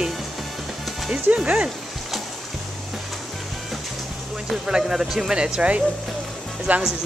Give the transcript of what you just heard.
He's doing good. Go into it for like another 2 minutes, right? As long as he's